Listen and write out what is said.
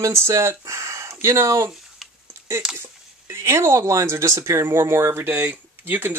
Set, you know, analog lines are disappearing more and more every day. You can